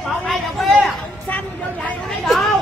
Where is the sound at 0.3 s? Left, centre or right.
Centre.